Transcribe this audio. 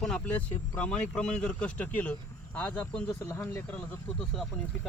आपण आपल्या प्रामाणिकप्रमाणे जर कष्ट केलं, आज आपण जसं लहान लेकराला जपतो तसं आपण हे पिका.